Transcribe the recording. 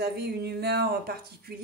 Avez une humeur particulière.